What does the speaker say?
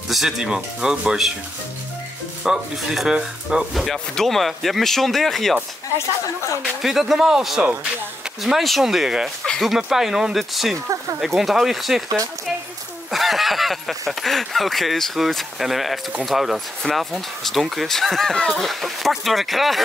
Er zit iemand. Rood borstje. Oh, die vliegt weg. Oh. Ja, verdomme. Je hebt mijn John Deere gejat. Er staat er nog een, hoor. Vind je dat normaal of zo? Ja. Dat is mijn John Deere, hè? Doet me pijn hoor, om dit te zien. Ik onthoud je gezicht, hè? Oké, het is goed. Oké, is goed. Ja, nee, maar echt, ik onthoud dat. Vanavond, als het donker is. Pak het door de kraag.